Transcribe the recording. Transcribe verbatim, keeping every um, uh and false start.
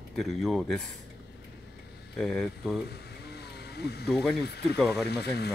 ってるようです。えー、っと動画に映ってるか分かりませんが。